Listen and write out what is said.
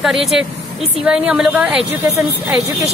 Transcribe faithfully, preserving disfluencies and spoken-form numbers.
કરીએ છીએ. એ સિવાયની અમે લોકો એજ્યુકેશન એજ્યુકેશન.